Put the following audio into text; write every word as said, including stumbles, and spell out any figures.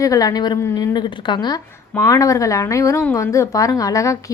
அனைவரும் நின்றுக்கிட்டு இருக்காங்க. மாணவர்கள் அனைவரும் இங்கே வந்து பாருங்கள், அழகாக.